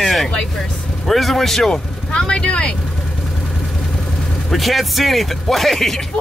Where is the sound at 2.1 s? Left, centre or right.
Left.